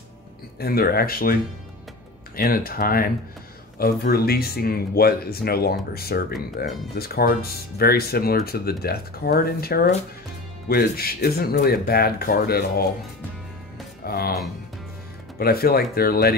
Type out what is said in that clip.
And they're actually in a time of releasing what is no longer serving them. This card's very similar to the Death card in Tarot, which isn't really a bad card at all. But I feel like they're letting